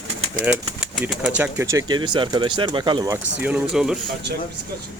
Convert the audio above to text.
Eğer bir kaçak köçek gelirse arkadaşlar bakalım aksiyonumuz olur. Kaçak biz kaçak.